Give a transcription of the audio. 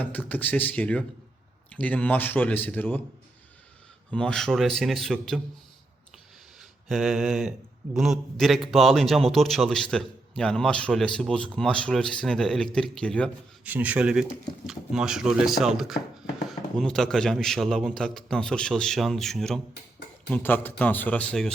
Tık tık ses geliyor. Dedim marş rölesidir bu. Marş rölesini söktüm. Bunu direkt bağlayınca motor çalıştı. Yani marş rölesi bozuk. Marş rölesine de elektrik geliyor. Şimdi şöyle bir marş rölesi aldık. Bunu takacağım inşallah. Bunu taktıktan sonra çalışacağını düşünüyorum. Bunu taktıktan sonra size göstereyim.